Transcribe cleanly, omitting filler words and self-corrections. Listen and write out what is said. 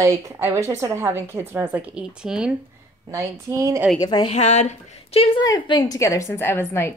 Like, I wish I started having kids when I was like 18, 19. Like, if I had, James and I have been together since I was 19.